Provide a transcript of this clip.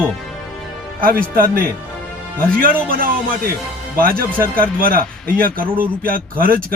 આ વિસ્તારને હરિયાળો બનાવવા માટે ભાજપ સરકાર દ્વારા અહીંયા કરોડો રૂપિયા ખર્ચ.